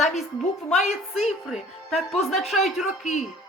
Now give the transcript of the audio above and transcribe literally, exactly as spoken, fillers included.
Замість букв має цифри, так позначають роки.